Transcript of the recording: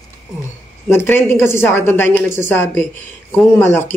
Oh. Nag-trending kasi sa akin dahil nga nagsasabi kung malaki.